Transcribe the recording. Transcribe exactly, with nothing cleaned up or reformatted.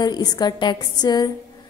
इसका टेक्सचर।